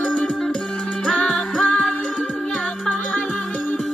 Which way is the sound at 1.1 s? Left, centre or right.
Centre.